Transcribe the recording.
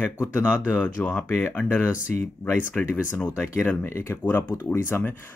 है कुत्तनाद जो वहाँ पे अंडर सी राइस कल्टीवेशन होता है केरल में। एक है कोरापुट उड़ीसा में।